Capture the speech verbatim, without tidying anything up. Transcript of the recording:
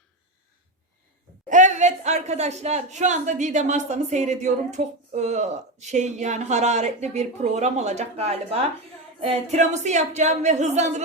Evet arkadaşlar, şu anda Didem Arslan'ı seyrediyorum. Çok e, şey yani hararetli bir program olacak galiba. E, tiramisu yapacağım ve hızlandırılmış.